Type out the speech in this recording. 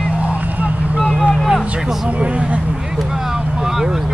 Why didn't you go home run?